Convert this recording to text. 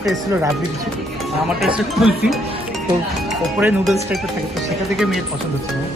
এসেছিলো রাবড়ি কিছু, আমারটা এসেছে কুলফি। তো ওপরে নুডলস টাইপের থাকে, তো সেটা থেকে মেয়ের পছন্দ হচ্ছে না।